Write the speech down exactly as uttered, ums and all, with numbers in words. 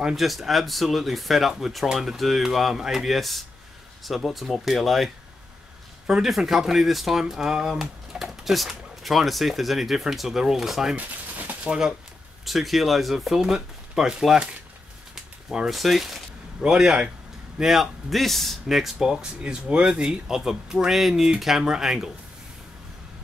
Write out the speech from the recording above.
I'm just absolutely fed up with trying to do um, A B S, so I bought some more P L A from a different company this time. Um, just trying to see if there's any difference or they're all the same. So I got two kilos of filament, both black, my receipt. Rightio. Now this next box is worthy of a brand new camera angle.